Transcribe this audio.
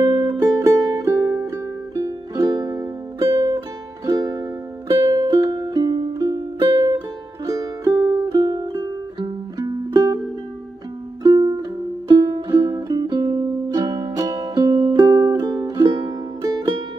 (no speech)